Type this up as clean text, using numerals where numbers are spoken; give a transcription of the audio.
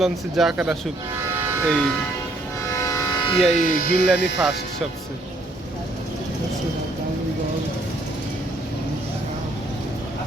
লঞ্চে যা কার আসুক, এই গ্রিনলাইনই ফার্স্ট সবচেয়ে।